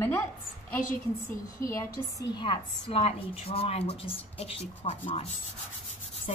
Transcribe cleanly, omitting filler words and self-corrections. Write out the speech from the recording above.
Minutes, as you can see here, just see how it's slightly drying, which is actually quite nice. So